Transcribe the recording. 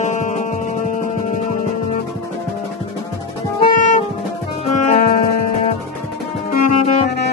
(no speech)